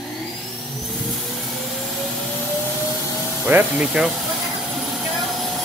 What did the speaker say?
What happened, Miko? What happened, Miko?